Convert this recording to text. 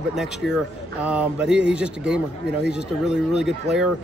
But next year. But he's just a gamer. You know, he's just a really, really good player.